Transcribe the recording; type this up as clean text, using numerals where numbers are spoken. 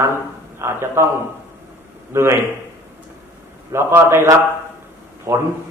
นั้นอาจจะต้อง เหนื่อย แล้วก็ได้รับ ผล